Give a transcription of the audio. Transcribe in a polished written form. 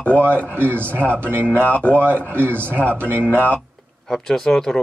What is happening now? What is happening now? 합쳐서.